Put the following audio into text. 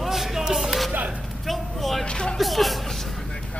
Jump one, jump one.